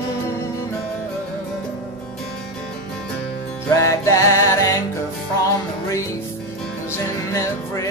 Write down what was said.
Drag that anchor from the reef, 'cause in every